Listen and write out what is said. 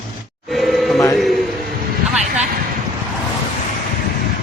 ทำไม เอาใหม่ใช่ไหม